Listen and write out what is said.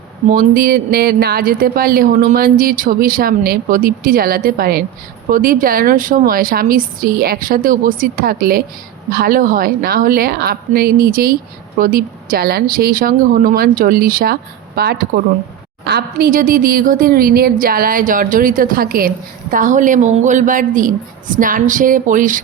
মন্দিরে না যেতে পারলে হনুমানজির ছবির সামনে প্রদীপটি জ্বালাতে পারেন। প্রদীপ জ্বালানোর সময় স্বামী স্ত্রী একসাথে উপস্থিত থাকলে ভালো হয়, না হলে আপনি নিজেই প্রদীপ জ্বালান, সেই সঙ্গে হনুমান চল্লিশা পাঠ করুন। আপনি যদি দীর্ঘদিন ঋণের জ্বালায় জর্জরিত থাকেন, তাহলে মঙ্গলবার দিন স্নান সেরে পরিষ্কার।